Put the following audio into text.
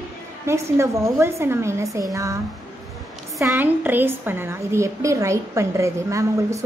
Next இந்த வவல்ஸை நம்ம என்ன செய்யலாம்? சாண்ட் ட்ரேஸ் பண்ணலாம். இது எப்படி ரைட் பண்ணுறது மேம் உங்களுக்கு?